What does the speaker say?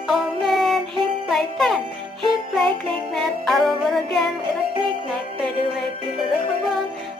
Old man, he play ten, he play knick-knack all over again with a knick-knack, paddywhack, give a dog a bone.